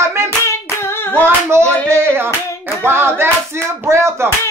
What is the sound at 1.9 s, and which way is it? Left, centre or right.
Hands, right.